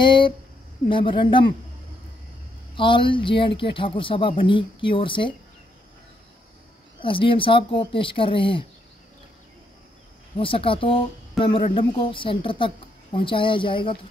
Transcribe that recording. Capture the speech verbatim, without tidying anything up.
ये memorandum all J and K Thakur Sabha बनी की ओर से S D M साहब को पेश कर रहे हैं। हो सका तो मेमोरेंडम को सेंटर तक पहुंचाया जाएगा। तो।